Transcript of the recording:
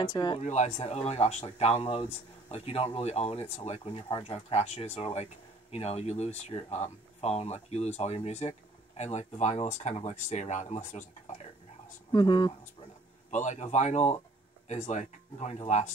Into it. People realize that, oh my gosh, like downloads, like you don't really own it. So like when your hard drive crashes or like, you know, you lose your phone, like you lose all your music, and like the vinyls kind of like stay around unless there's like a fire at your house and like all your vinyls burn up. But like a vinyl is like going to last.